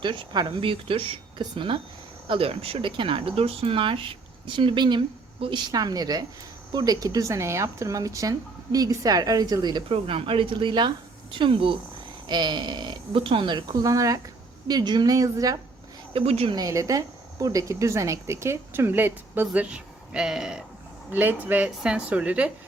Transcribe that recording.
Pardon, büyüktür kısmını alıyorum. Şurada kenarda dursunlar. Şimdi benim bu işlemleri buradaki düzeneye yaptırmam için bilgisayar aracılığıyla, program aracılığıyla tüm bu butonları kullanarak bir cümle yazacağım. Ve bu cümleyle de buradaki düzenekteki tüm LED buzzer, LED ve sensörleri.